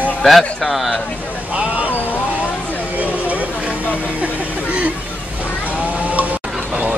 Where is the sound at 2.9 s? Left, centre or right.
Right.